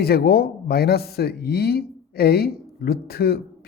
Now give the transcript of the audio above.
제곱 마이너스 2a 루트.